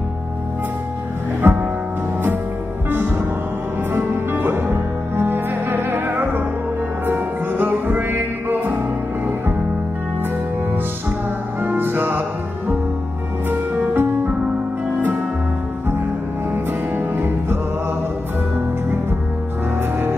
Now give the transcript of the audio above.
Somewhere over the rainbow, skies are blue, and the dreams that